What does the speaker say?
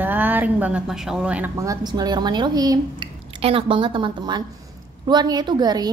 Garing banget, Masya Allah, enak banget. Bismillahirrahmanirrahim. Enak banget teman-teman. Luarnya itu garing.